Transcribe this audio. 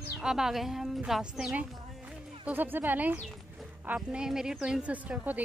अब आ गए हैं हम रास्ते में। तो सबसे पहले आपने मेरी ट्विन सिस्टर को।